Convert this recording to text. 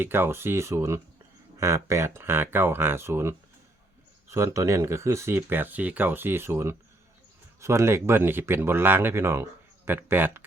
49 40 58 59 50 ส่วนตัวเน้นก็คือ 48 49 40 ส่วนเลขเบิ้ลนี่สิเป็นบนล่างเด้อพี่น้อง 88